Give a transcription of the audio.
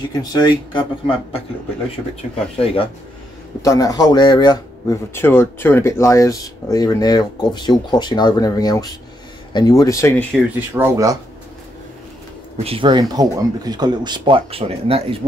You can see, go come back a little bit, Luce, you're a bit too close. There you go. We've done that whole area with two and a bit layers here and there, obviously all crossing over and everything else. And you would have seen us use this roller, which is very important because it's got little spikes on it, and that is